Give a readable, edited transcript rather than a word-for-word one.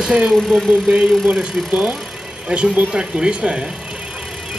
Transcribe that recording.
Ser un bon bomber i un bon escriptor, és un bon tractorista, eh?